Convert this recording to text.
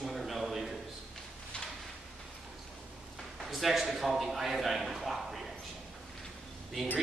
200 milliliters. This is actually called the iodine clock reaction. The ingredients.